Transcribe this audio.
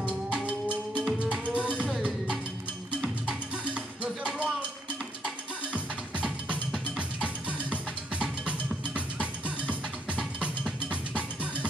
Ok. Deuxième round.